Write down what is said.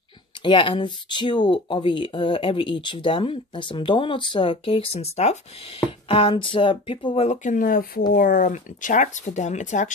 Yeah, and it's two of every each of them. There's some donuts, cakes and stuff. And people were looking for charts for them. It's actually